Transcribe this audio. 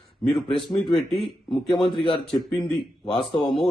మీరు press meet పెట్టి ముఖ్యమంత్రి గారు చెప్పింది వాస్తవము.